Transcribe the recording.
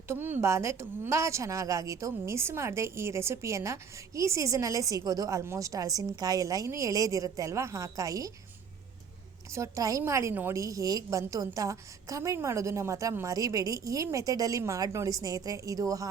ತುಂಬ ಅಂದರೆ ತುಂಬ ಚೆನ್ನಾಗಾಗಿತ್ತು. ಮಿಸ್ ಮಾಡದೆ ಈ ರೆಸಿಪಿಯನ್ನು. ಈ ಸೀಸನಲ್ಲೇ ಸಿಗೋದು ಆಲ್ಮೋಸ್ಟ್ ಹಲಸಿನಕಾಯಿ ಎಲ್ಲ, ಇನ್ನು ಎಳೆದಿರುತ್ತೆ ಅಲ್ವಾ ಆ ಕಾಯಿ. ಸೊ ಟ್ರೈ ಮಾಡಿ ನೋಡಿ ಹೇಗೆ ಬಂತು ಅಂತ ಕಮೆಂಟ್ ಮಾಡೋದನ್ನು ಮಾತ್ರ ಮರಿಬೇಡಿ. ಈ ಮೆಥಡಲ್ಲಿ ಮಾಡಿ ನೋಡಿ ಸ್ನೇಹಿತರೆ, ಇದು.